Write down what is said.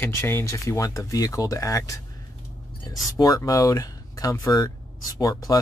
Can change if you want the vehicle to act in sport mode, comfort, sport plus.